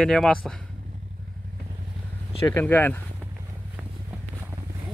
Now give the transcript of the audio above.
Масла. Check engine.